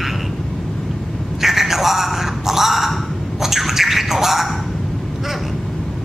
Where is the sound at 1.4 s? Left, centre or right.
Centre.